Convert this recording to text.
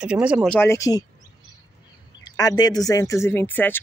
Viu, meus amores? Olha aqui. A D227.